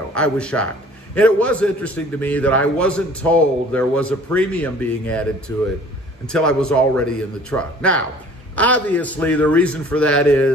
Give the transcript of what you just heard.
I was shocked. And it was interesting to me that I wasn't told there was a premium being added to it until I was already in the truck. Now, obviously, the reason for that is